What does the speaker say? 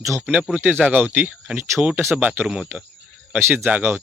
झोपण्यापुरती जागा होती आणि छोटंसं बाथरूम होतं, अशी जागा होती.